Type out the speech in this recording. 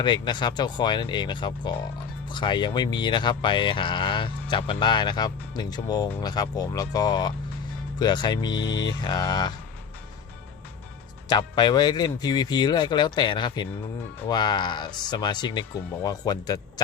เหล็กนะครับ เจ้าคอยนั่นเองนะครับ ก็ใครยังไม่มีนะครับ ไปหาจับกันได้นะครับ 1 ชั่วโมงนะครับผมแล้วก็ เผื่อใครมี จับไปไว้เล่น PVP เรื่อยก็แล้วแต่นะครับ เห็นว่าสมาชิกในกลุ่มบอกว่าควรจะ